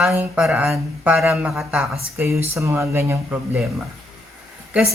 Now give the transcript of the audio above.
Tanging paraan para makatakas kayo sa mga ganyang problema. Kasi